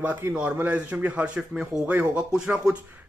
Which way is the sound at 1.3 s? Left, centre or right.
Centre.